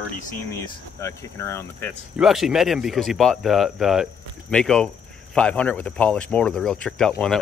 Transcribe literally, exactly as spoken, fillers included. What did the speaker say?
Already seen these uh, kicking around the pits. You actually met him because he bought the, the Maico five hundred with the polished motor, the real tricked out one. That